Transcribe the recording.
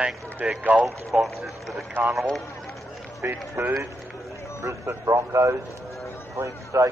Thank their gold sponsors for the carnival, Bid Food, Brisbane Broncos, Clean Steak.